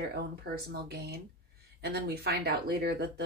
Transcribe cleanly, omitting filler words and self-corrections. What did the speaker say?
Their own personal gain. And then we find out later that